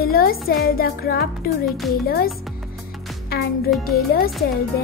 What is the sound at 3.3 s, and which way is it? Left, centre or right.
Music, left.